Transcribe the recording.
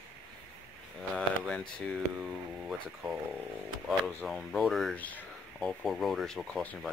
I went to, what's it called, AutoZone rotors. All four rotors will cost me about